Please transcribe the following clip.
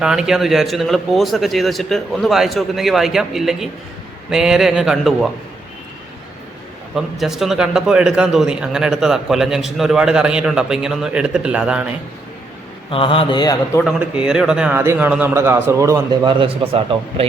കാണിക്കാമെന്ന് വിചാരിച്ചു. നിങ്ങൾ പോസൊക്കെ ചെയ്ത് വെച്ചിട്ട് ഒന്ന് വായിച്ചു നോക്കുന്നെങ്കിൽ വായിക്കാം, ഇല്ലെങ്കിൽ നേരെ അങ്ങ് കണ്ടുപോവാം. അപ്പം ജസ്റ്റ് ഒന്ന് കണ്ടപ്പോൾ എടുക്കാൻ തോന്നി, അങ്ങനെ എടുത്തതാണ്. കൊല്ലം ജംഗ്ഷനിൽ ഒരുപാട് കറങ്ങിയിട്ടുണ്ട്, അപ്പോൾ ഇങ്ങനൊന്നും എടുത്തിട്ടില്ല, അതാണേ. ആഹാ, ദേ അകത്തോട്ട് അങ്ങോട്ട് കയറിയ ഉടനെ ആദ്യം കാണുന്ന നമ്മുടെ കാസർഗോഡ് വന്ദേ ഭാരത് എക്സ്പ്രസ് ആട്ടോ. ട്രെയിൻ.